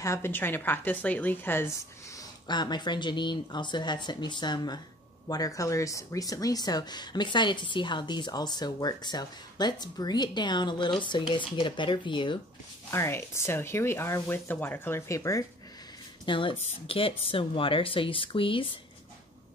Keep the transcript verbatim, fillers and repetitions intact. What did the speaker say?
I have been trying to practice lately because uh, my friend Janine also has sent me some watercolors recently, so I'm excited to see how these also work. So let's bring it down a little so you guys can get a better view. All right, so here we are with the watercolor paper. Now let's get some water. So you squeeze.